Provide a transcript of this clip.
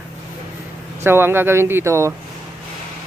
So, ang gagawin dito,